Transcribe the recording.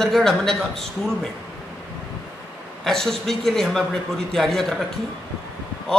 इंदरगढ़ हमने स्कूल में एसएसबी के लिए हमें अपनी पूरी तैयारियां कर रखी।